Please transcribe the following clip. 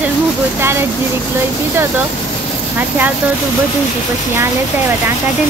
મૂકું તારે જ જીરીક લોહી પીતો હતો, માથે આવતો હતું બધું. પછી આ લેતા આવ્યા તો આ કાઢી.